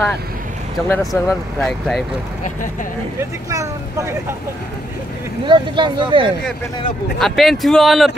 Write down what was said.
Chocolate chocolate krai krai pu. Apen thu on lo.